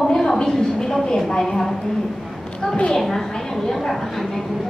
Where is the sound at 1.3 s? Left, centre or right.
Centre.